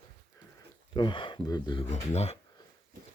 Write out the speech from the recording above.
To by było na